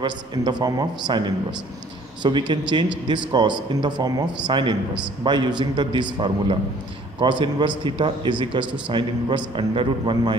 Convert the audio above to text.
In the form of sine inverse. So we can change this cos in the form of sine inverse by using this formula. Cos inverse theta is equals to sine inverse under root 1.